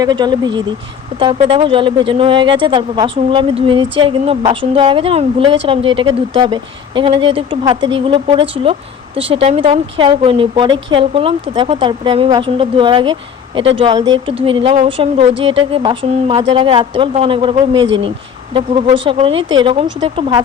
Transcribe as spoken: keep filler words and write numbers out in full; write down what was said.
জলে ভিজিয়ে দিই। তো তারপরে দেখো জলে ভেজানো হয়ে গেছে। তারপর বাসনগুলো আমি ধুয়ে নিচ্ছি। আর কিন্তু বাসন ধোয়ার আগে যেন আমি ভুলে গেছিলাম যে এটাকে ধুতে হবে, এখানে যেহেতু একটু ভাতের ইগুলো পড়েছিল তো সেটা আমি তখন খেয়াল করিনি, পরে খেয়াল করলাম। তো দেখো তারপরে আমি বাসনটা ধোয়ার আগে এটা জল দিয়ে একটু ধুয়ে নিলাম। অবশ্য আমি রোজই এটাকে বাসন মাজার আগে রাত্রেবেলা তখন একবার করে মেজে নিই, এটা পুরো পরিষ্কার করে নিই। তো এরকম শুধু একটু ভাত।